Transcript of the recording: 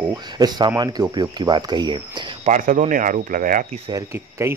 को इस सामान के उपयोग की बात कही है। पार्षदों ने आरोप लगाया कि शहर के कई